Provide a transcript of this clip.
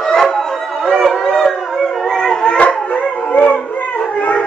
(no speech)